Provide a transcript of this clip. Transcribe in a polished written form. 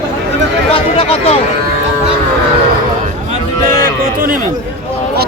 কতটা কত? আমার দুটো কত নেবেন?